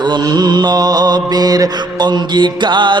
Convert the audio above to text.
নবীর অঙ্গীকার।